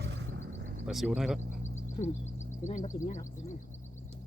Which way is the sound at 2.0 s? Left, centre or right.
Left.